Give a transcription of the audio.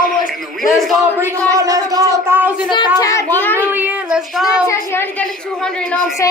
Let's go, bring them on. Let's go. 1,000, 1,000, 1 million. Let's go. Snapchat, Deani got 200, you know what I'm saying?